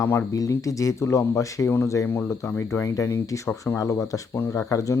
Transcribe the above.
আমার বিল্ডিংটি যেহেতু লম্বা, সেই অনুযায়ী মূলত আমি ড্রয়িং ডাইনিংটি সবসময় আলো বাতাসপূর্ণ রাখার জন্য।